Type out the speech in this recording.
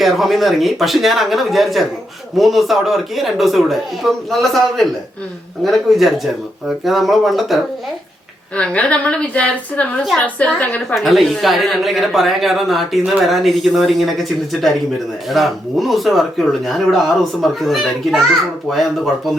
Care ഹോമിൽ നിന്ന് ഇറങ്ങി. പക്ഷെ ഞാൻ അങ്ങനെ വിചാരിച്ചായിരുന്നു, 3 ദിവസം അവിടെ വർക്ക് ചെയ്യുക, 2 ദിവസം ഇവിടെ. ഇപ്പം നല്ല സാലറി അല്ലേ, അങ്ങനെയൊക്കെ വിചാരിച്ചായിരുന്നു. അതൊക്കെ നമ്മളെ പണ്ടത്തെ. അങ്ങനെ നമ്മൾ വിചാരിച്ച് നമ്മൾ സ്ട്രെസ് എടുത്ത് അങ്ങനെ പണി. അല്ല, ഈ കാര്യം ഞങ്ങൾ ഇങ്ങനെ പറയാൻ കാരണം നാട്ടിൽ നിന്ന് വരാനിരിക്കുന്നവർ ഇങ്ങനെയൊക്കെ ചിന്തിച്ചിട്ടായിരിക്കും വരുന്നത്. എടാ, 3 ദിവസം വർക്ക് ഉള്ളൂ, ഞാനിവിടെ 6 ദിവസം വർക്ക് ചെയ്യുന്നുണ്ട്, എനിക്ക് 2 ദിവസം കൂടെ പോയാൽ എന്ത് കുഴപ്പമൊന്നും.